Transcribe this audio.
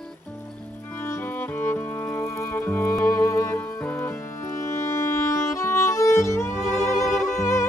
(no speech)